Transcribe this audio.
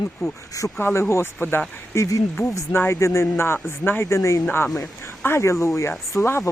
Шукали Господа, і Він був знайдений нами. Алілуя! Слава!